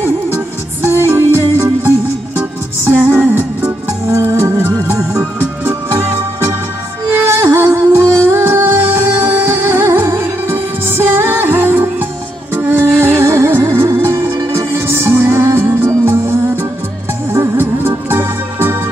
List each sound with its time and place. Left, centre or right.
0.8 s music: right
4.1 s music: right
17.3 s music: right